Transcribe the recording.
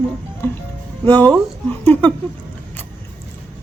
No?